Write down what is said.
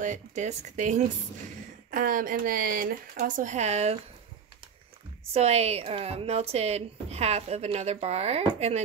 Disc things. And then I also have, so I melted half of another bar and then